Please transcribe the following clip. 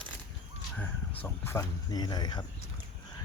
สองฝั่งนี้เลยครับ